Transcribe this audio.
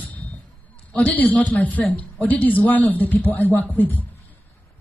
Odidi is not my friend. Odidi is one of the people I work with.